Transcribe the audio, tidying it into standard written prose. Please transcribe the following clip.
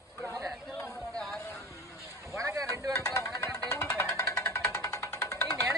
உனக்கு ரெண்டு பேரும், உனக்கு ரெண்டு. நீ.